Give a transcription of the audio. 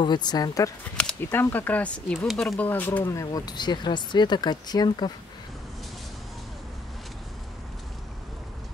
Центр. И там как раз и выбор был огромный, вот всех расцветок, оттенков.